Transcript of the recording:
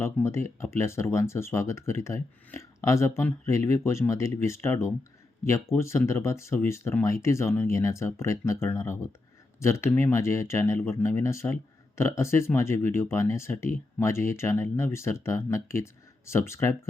ब्लॉगमध्ये आपल्या सर्वांचं स्वागत करीत आहे. आज आपण रेल्वे कोचमधील विस्टाडोम या कोच संदर्भात सविस्तर माहिती जाणून घेण्याचा प्रयत्न करणार आहोत. जर तुम्ही माझ्या या चॅनलवर नवीन असाल तर असेच माझे व्हिडिओ पाहण्यासाठी माझे हे चॅनल न विसरता नक्कीच सबस्क्राईब.